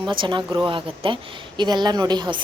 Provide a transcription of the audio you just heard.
ಚೆನ್ನಾಗಿ ಗ್ರೋ ಆಗುತ್ತೆ. ಇದೆಲ್ಲ ನೋಡಿ ಹೊಸ.